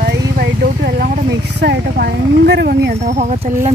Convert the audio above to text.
ഈ വൈറ്റ് ഡോട്ടും എല്ലാം കൂടെ മിക്സായിട്ട് ഭയങ്കര ഭംഗിയുണ്ട് ആ ഭാഗത്തെല്ലാം.